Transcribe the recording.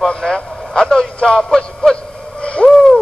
Up now. I know you tired. Push it, push it. Woo!